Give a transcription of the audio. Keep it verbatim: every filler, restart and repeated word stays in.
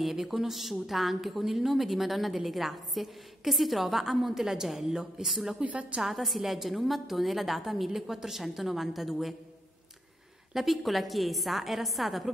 Neve, conosciuta anche con il nome di Madonna delle Grazie, che si trova a Montelagello e sulla cui facciata si legge in un mattone la data millequattrocentonovantadue. La piccola chiesa era stata